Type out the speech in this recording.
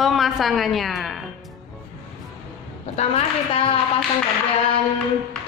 Pemasangannya. Pertama kita pasang bagian